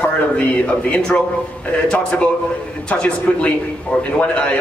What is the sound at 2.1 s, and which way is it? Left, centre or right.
Speech, left.